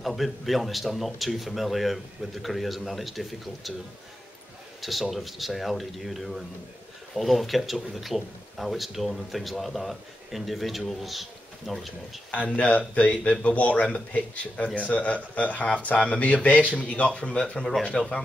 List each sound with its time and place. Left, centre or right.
0.0 s speech: centre
5.1 s speech: centre
12.4 s speech: left